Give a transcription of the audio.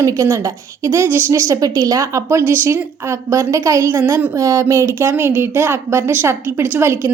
ശ്രമിക്കുന്നുണ്ട്. ഇത് ജിഷിന് ഇഷ്ടപ്പെട്ടില്ല. അപ്പോൾ ജിഷിൻ അക്ബറിന്റെ കയ്യിൽ നിന്ന് മേടിക്കാൻ വേണ്ടിയിട്ട് അക്ബറിന്റെ ഷർട്ടിൽ പിടിച്ച് വലിക്കുന്നു.